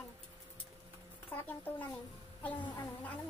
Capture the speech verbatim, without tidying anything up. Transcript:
Sarap yung tuna, men. Ay, yung ano, na ano.